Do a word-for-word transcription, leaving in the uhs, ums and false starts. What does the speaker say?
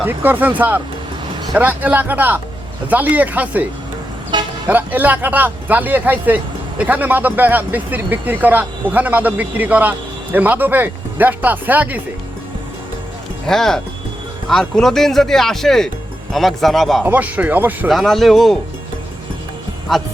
ঠিক করছেন স্যার, এরা এলাকাটা জ্বালিয়ে খাচ্ছে, এরা এলাকাটা জ্বালিয়ে খাইছে। এখানে মাদক বেহা- বিক্রি বিক্রি করা, ওখানে মাদক বিক্রি করা, এ মাদকে দেশটা ছেয়া গেছে। হ্যাঁ, আর কোনোদিন যদি আসে আমাকে জানাবা। অবশ্যই অবশ্যই। জানালে ও আর।